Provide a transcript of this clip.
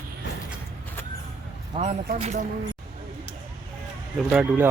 ഇവിടെ അടിപൊളി.